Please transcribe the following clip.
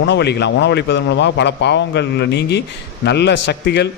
உணவளிக்கலாம். உணவளிப்பதன் மூலமாக பல பாவங்கள் நீங்கி நல்ல சக்திகள்.